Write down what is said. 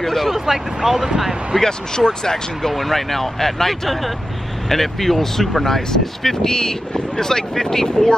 Wish it was like this all the time. We got some shorts action going right now at nighttime, and it feels super nice. It's 50, it's like 54.